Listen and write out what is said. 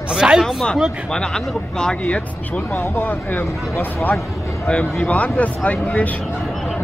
Salzburg. Mal eine andere Frage jetzt. Ich wollte mal auch mal was fragen. Wie war denn das eigentlich?